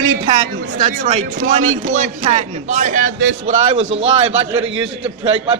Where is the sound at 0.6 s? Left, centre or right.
Right.